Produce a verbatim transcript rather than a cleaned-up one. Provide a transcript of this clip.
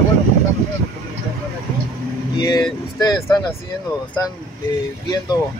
Bueno, estamos haciendo comunicación aquí y eh, ustedes están haciendo, están eh, viendo.